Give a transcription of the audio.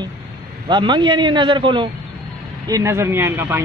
واہ، منگیاں نہیں نظر کولوں۔ اے نظر نہیں عینکاں پائیاں۔